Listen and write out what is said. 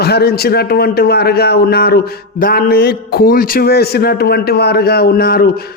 అపహరించినటువంటి వారుగా ఉన్నారు, దాన్ని కూల్చివేసినటువంటి వారుగా ఉన్నారు.